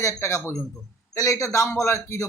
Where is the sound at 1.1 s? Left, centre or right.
Left.